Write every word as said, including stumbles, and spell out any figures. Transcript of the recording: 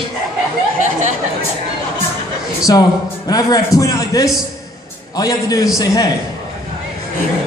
So whenever I point out like this, all you have to do is say, hey.